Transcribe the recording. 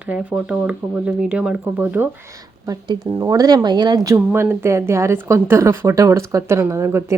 Photo ಹೊಡ್ಕೋಬೋದು, video ಮಾಡ್ಕೋಬೋದು. But ಇದು ನೋಡಿದ್ರೆ ಮೈಯೆಲ್ಲ ಜುಮ್ ಅನ್ನತ್ತೆ. ಅದು ಯಾರು ಇಸ್ಕೊತಾರೋ, ಫೋಟೋ ಹೊಡೆಸ್ಕೊತಾರೋ ನನಗೆ ಗೊತ್ತಿಲ್ಲ.